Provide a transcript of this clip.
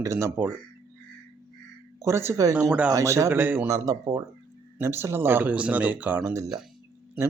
ിരുന്നപ്പോൾ കുറച്ച് കഴിഞ്ഞ് നമ്മുടെ ആയിഷ ബീവി ഉണർന്നപ്പോൾ നബി സല്ലല്ലാഹു അലൈഹി വസല്ലമയെ കാണുന്നില്ല. നബി.